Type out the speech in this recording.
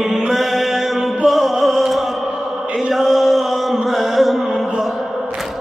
منبر إلى منبر.